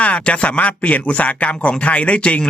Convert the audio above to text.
จะสามารถเปลี่ยนอุตสาหกรรมของไทยได้จริง